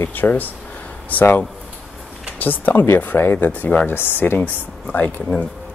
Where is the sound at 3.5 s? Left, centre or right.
Left.